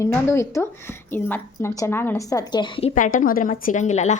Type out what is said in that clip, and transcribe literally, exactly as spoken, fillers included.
ಇನ್ನೊಂದು ಇತ್ತು, ಇದು ಮತ್ತೆ ನಂಗೆ ಚೆನ್ನಾಗಿ ಅನಿಸ್ತು. ಅದಕ್ಕೆ ಈ ಪ್ಯಾಟರ್ನ್ ಹೋದರೆ ಮತ್ತೆ ಸಿಗಂಗಿಲ್ಲಲ್ಲ.